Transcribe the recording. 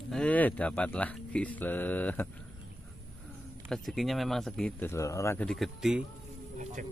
Dapat lagi, Lur. Rezekinya memang segitu, Lur. Ora gede-gede.